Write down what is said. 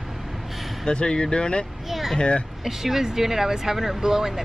That's how you're doing it? Yeah. Yeah. As she was doing it, I was having her blow in the